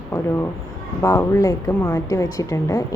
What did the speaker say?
ഒരു ബൗളിലേക്ക് മാറ്റി വെച്ചിട്ടുണ്ട്.